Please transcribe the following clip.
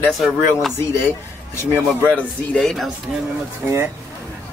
That's her real one, Z-Day. That's me and my brother, Z-Day. Now I'm saying, me and my twin.